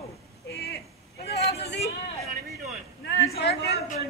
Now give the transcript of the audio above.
Yeah. What's up, Officer Z? Hey, honey, what you doing? Nothing working.